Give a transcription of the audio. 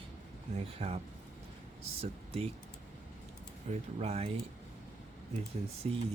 นะครับ Stick Red Right Regency.